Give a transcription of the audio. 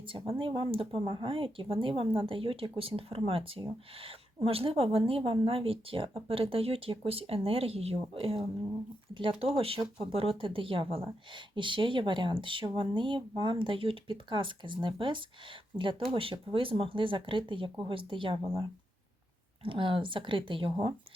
Вони вам допомагають і вони вам надають якусь інформацію. Можливо, вони вам навіть передають якусь енергію для того, щоб побороти диявола. І ще є варіант, що вони вам дають підказки з небес для того, щоб ви змогли закрити якогось диявола, закрити його.